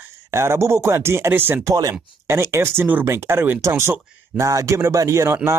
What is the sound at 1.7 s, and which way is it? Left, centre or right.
Speech, right.